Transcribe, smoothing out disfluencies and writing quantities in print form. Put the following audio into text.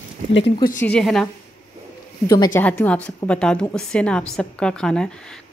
लेकिन कुछ चीज़ें हैं ना जो मैं चाहती हूँ आप सबको बता दूँ, उससे ना आप सबका खाना।